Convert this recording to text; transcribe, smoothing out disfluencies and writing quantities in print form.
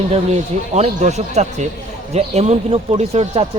Interview নিয়েছি, অনেক দর্শক চাচ্ছে যে এমন কোনো প্রডিউসার চাচ্ছে।